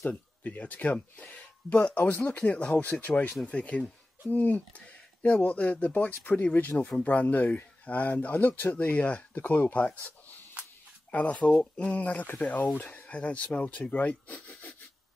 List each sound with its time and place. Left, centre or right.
0.1 s speech: left